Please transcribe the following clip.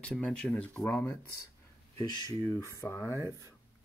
To mention is Grommets, issue 5.